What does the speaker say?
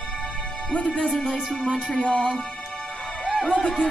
We're the Desert Lace from Montreal. We'll be